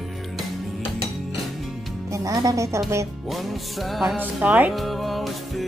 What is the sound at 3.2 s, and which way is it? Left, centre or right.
Music, centre.